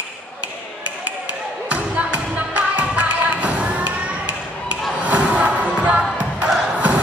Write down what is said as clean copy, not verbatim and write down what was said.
Una, una, kaya, kaya. Una, una.